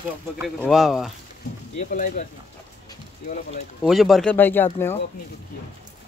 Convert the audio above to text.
बकरे को। वाह वाह। ये पलाई पे, ये वाला पलाई पे। वो जो बरकत भाई के हाथ में हो? वो अपनी खुद की है।